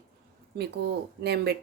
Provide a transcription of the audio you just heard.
మీకు నేను.